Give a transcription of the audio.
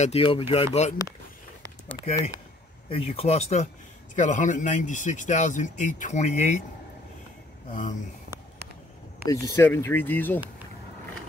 Got the overdrive button. Okay, there's your cluster. It's got 196,828. There's your 7.3 diesel.